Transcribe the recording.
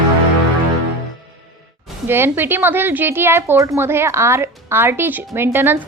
JNPT मधील GTI पोर्टमध्ये RTG maintenance.